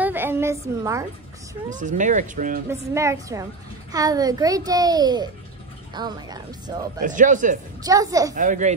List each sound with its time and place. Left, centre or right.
0.0 s a sound: centre
1.7 s speech: right
2.7 s a child's voice: centre
7.0 s speech: right
7.8 s a child's voice: centre
8.4 s speech: right